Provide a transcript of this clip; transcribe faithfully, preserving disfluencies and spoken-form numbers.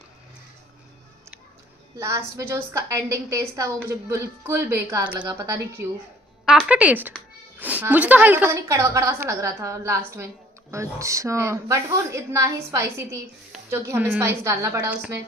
Last में जो उसका एंडिंग टेस्ट था वो मुझे बिल्कुल बेकार लगा, पता नहीं क्यों। आफ्टर टेस्ट मुझे तो हाँ, ऐसा लग रहा था, हल्का, पता नहीं कड़वा कड़वा सा लग रहा था लास्ट में। अच्छा। बट वो इतना ही स्पाइसी थी जो कि हमें हम्म। स्पाइस डालना पड़ा उसमें।